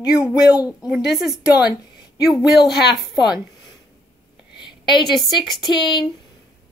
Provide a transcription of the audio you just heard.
You will, when this is done, you will have fun. Ages 16.